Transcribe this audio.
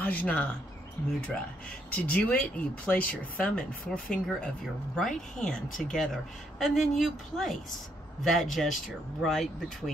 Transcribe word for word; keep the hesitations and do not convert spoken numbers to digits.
Ajna Mudra. To do it, you place your thumb and forefinger of your right hand together, and then you place that gesture right between.